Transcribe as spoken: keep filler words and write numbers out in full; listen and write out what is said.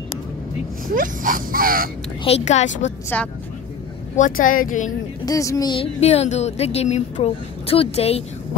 Hey guys, what's up? What are you doing? This is me, Beyond the Gaming Pro. Today.